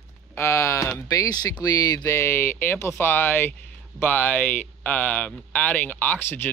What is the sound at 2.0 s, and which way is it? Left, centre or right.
Speech, left.